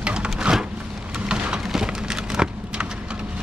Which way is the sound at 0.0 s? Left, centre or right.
Right.